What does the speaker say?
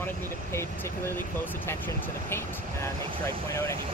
Wanted me to pay particularly close attention to the paint and make sure I point out any